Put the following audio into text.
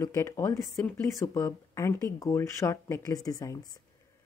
Look at all the simply superb antique gold short necklace designs.